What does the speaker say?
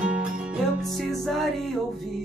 Eu precisaria ouvir.